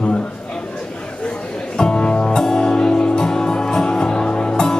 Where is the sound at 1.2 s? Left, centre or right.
Left.